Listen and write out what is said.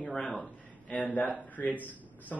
Around, and that creates some.